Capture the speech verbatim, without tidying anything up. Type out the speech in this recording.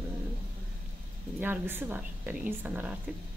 Yargısı var. Yani insanlar artık.